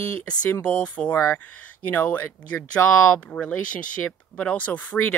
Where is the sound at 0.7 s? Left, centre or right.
Centre.